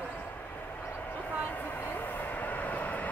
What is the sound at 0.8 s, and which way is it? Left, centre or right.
Train, left.